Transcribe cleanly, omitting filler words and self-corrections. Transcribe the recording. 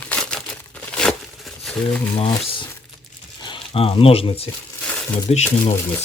Це в нас. А, ножниці. Медичні ножниці.